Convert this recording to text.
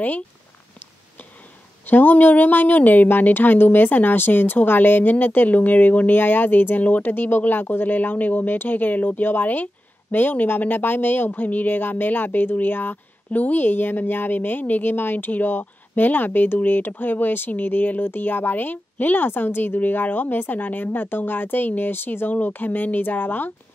တယ်။ရန်ကုန်မြို့ရင်းပိုင်းမြို့နယ်တွေမှာနေထိုင်သူမဲဆန္ဒရှင်ချို့ကလည်းမျက်နှာသစ်လူငယ်တွေကိုနေရာရစေချင်လို့တတိပုဂ္ဂလကိုယ်စားလှယ်လောင်းတွေကိုမဲထည့်ခဲ့တယ်လို့ပြောပါတယ်။မဲရုံတွေမှာမနက်ပိုင်းမဲရုံဖွင့်ပြီးတည်းကမဲလာပေးသူတွေဟာလူဦးရေအရမ်းမများပေမဲ့နေ့ခင်းပိုင်းအထိတော့မဲလာပေးသူတွေတဖွဲဖွဲရှိနေသေးတယ်လို့သိရပါတယ်။လေ့လာစောင့်ကြည့်သူတွေကတော့မဲဆန္ဒနယ်အမှတ်3ကအကျိတ်အနယ်ရှိဆုံးလို့ခန့်မှန်းနေကြတာပါ။